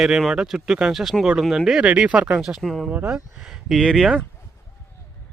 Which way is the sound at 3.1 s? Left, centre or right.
Centre.